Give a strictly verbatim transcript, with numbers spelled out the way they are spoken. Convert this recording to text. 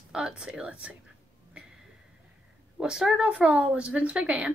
Let's see, let's see. What started off Raw was Vince McMahon.